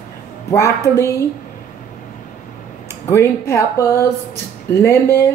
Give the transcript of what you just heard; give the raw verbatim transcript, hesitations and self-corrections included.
Broccoli, green peppers, lemon.